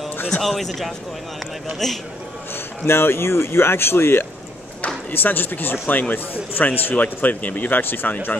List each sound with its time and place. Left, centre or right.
0.4 s a man's voice: centre
2.9 s speech: left